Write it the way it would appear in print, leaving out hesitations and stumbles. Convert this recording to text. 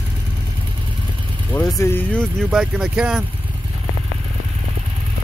What is it you use? New bike in a can?